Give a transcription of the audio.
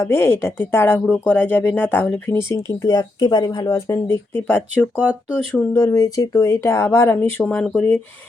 এটাতে তাড়াহুড়ো করা যাবে না, তাহলে ফিনিশিং কিন্তু একেবারে ভালো আসবে। দেখতে পাচ্ছ কত সুন্দর হয়েছে। তো এটা আবার আমি সমান করে।